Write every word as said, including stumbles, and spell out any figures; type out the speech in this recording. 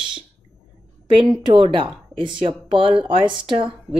Pinctada is your pearl oyster.